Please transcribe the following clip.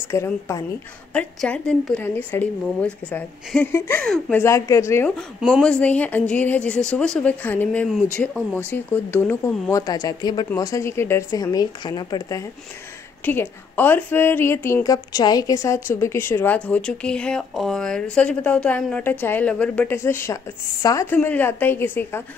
गर्म पानी और 4 दिन पुराने सड़े मोमोज़ के साथ। मजाक कर रही हूँ, मोमोज़ नहीं है, अंजीर है, जिसे सुबह सुबह खाने में मुझे और मौसी को दोनों को मौत आ जाती है, बट मौसा जी के डर से हमें खाना पड़ता है, ठीक है। और फिर ये 3 कप चाय के साथ सुबह की शुरुआत हो चुकी है। और सच बताओ तो I am not a chai lover, but ऐसे साथ मिल जाता है किसी का।